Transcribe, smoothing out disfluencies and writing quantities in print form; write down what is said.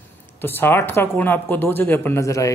तो 60 का कोण आपको दो जगह पर नजर आएगा।